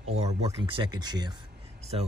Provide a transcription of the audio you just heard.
or working second shift. So